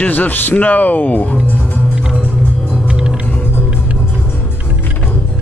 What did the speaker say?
Of snow.